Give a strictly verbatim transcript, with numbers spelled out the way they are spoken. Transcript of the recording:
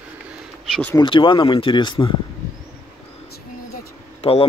Что с мультиваном, интересно? Полом...